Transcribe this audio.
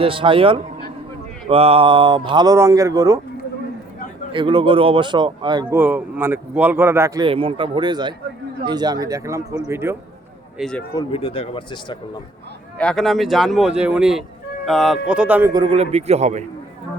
সাইল ভালো রঙের গরু, এগুলো গরু অবশ্য মানে গোয়াল ঘরে রাখলে মনটা ভরে যায়। এই যে আমি দেখলাম ফুল ভিডিও, এই যে ফুল ভিডিও দেখাবার চেষ্টা করলাম। এখন আমি জানবো যে উনি কত দামি গরুগুলো বিক্রি হবে।